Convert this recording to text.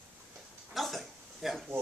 Nothing. Yeah.